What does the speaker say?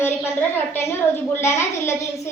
1598 रोजी बुलढाणा जिल्ह्यातील.